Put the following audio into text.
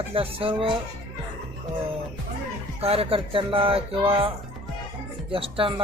सर्व कार्यकर्त्यांना किंवा ज्येष्ठांना.